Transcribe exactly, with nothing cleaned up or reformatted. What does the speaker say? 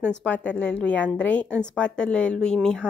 În spatele lui Andrei, în spatele lui Mihai.